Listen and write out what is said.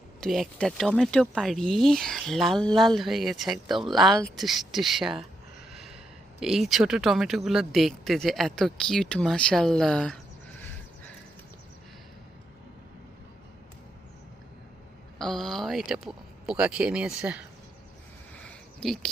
তুই একটা টমেটো পারি, লাল লাল হয়ে গেছে, একদম লাল টুসটুসা। এই ছোট টমেটোগুলো দেখতে যে এত কিউট, মাশাল্লাহ। এটা পোকা খেয়ে নিয়েছে। কি।